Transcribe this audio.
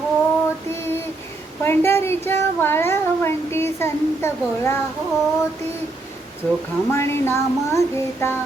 होती, पंढरीच्या वाळवंटी संत गोळा होती. चोखामणी नाम घेता.